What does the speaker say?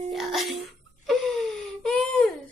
Yeah.